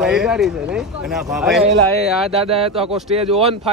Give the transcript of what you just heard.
છે નહીં? અને આ ભાભાઈ. એલા એ આ દાદા તો આખો સ્ટેજ ઓન.